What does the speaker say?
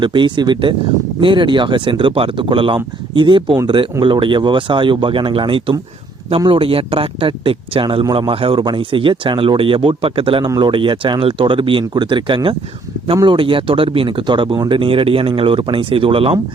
பேசிவிட்டு நேரடியாக சென்று பார்த்து கொள்ளலாம். இதே போன்று உங்களுடைய விவசாய உபகரணங்கள் அனைத்தும் நம்மளுடைய tractor tech channel மூலமாக விற்பனை செய்ய சேனலுடைய போர்ட் பக்கத்தில் நம்மளுடைய சேனல் தொடர்பு எண் கொடுத்துருக்காங்க. நம்மளுடைய தொடர்பு எண்ணுக்கு தொடர்பு கொண்டு நேரடியாக நீங்கள் விற்பனை செய்து கொள்ளலாம்.